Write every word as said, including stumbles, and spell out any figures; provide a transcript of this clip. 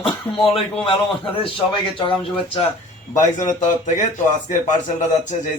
আসসালামু আলাইকুম, হ্যালো বাংলাদেশ, সবাইকে চগাম শুভেচ্ছা বাইক জোনের তরফ থেকে। তো আজকে পার্সেলটা যাচ্ছে যে।